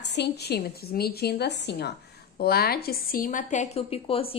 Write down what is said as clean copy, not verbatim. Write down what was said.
Centímetros, medindo assim, ó, lá de cima até aqui o picôzinho.